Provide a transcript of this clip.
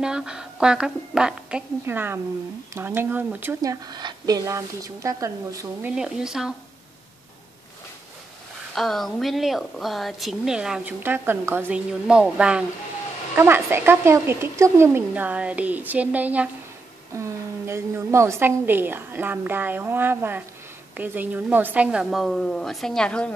Qua các bạn cách làm nó nhanh hơn một chút nha. Để làm thì chúng ta cần một số nguyên liệu như sau. Nguyên liệu chính để làm chúng ta cần có giấy nhún màu vàng. Các bạn sẽ cắt theo cái kích thước như mình để trên đây nha. Giấy nhún màu xanh để làm đài hoa và cái giấy nhún màu xanh và màu xanh nhạt hơn.